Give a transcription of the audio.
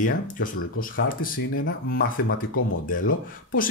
Και ο αστρολογικός χάρτης είναι ένα μαθηματικό μοντέλο. Πώς